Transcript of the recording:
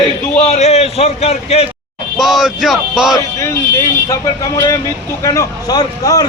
দুয়ারে সরকারকে দিন দিন সাপের কামড়ে মৃত্যু কেন? সরকার।